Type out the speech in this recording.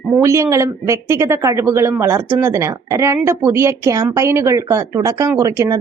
മൂല്യങ്ങളും വ്യക്തിഗത കഴിവുകളും വളർത്തുന്നതിന് രണ്ട് പുതിയ ക്യാമ്പയിനുകൾക്ക് തുടക്കം കുറിക്കുന്ന.